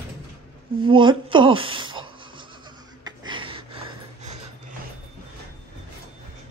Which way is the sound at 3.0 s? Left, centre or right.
Centre.